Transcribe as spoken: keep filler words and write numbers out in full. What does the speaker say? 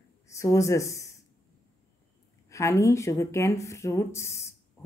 Sources: honey, sugarcane, fruits.